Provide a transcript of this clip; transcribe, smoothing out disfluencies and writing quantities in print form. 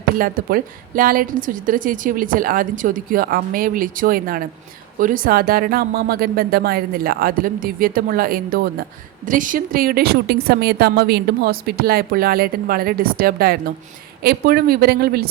ഇല്ലാത്തപ്പോൾ ലാലേട്ടൻ സുചിത്ര ചേച്ചിയെ വിളിച്ചാൽ ആദ്യം ചോദിക്കുക അമ്മയെ വിളിച്ചോ എന്നാണ്. ഒരു സാധാരണ അമ്മ മകൻ ബന്ധമായിരുന്നില്ല, അതിലും ദിവ്യത്വമുള്ള എന്തോ ഒന്ന്. ദൃശ്യം 3യുടെ ഷൂട്ടിംഗ് സമയത്ത് അമ്മ വീണ്ടും ഹോസ്പിറ്റലായപ്പോൾ ലാലേട്ടൻ വളരെ ഡിസ്റ്റർബ്ഡ് ആയിരുന്നു. എപ്പോഴും വിവരങ്ങൾ വിളിച്ച്.